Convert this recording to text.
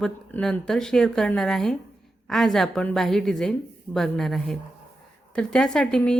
नंतर शेअर करणार आहे. आज आपण बाही डिझाईन बघणार आहेत. तर त्यासाठी मी